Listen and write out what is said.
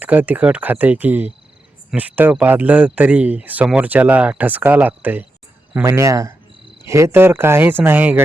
इतकं तिखट खातंय की नुसतं पादलं तरी समोरच्याला ठसका लागतंय. मन्या, हे तर काहीच नाही.